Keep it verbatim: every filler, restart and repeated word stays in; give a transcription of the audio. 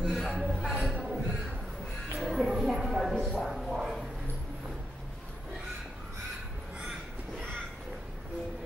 You have to go this way.